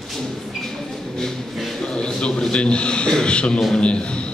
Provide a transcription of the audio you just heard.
Добрий день, шановні.